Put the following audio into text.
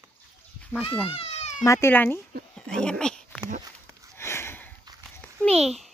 माथि लाने। माथि लाने। Me.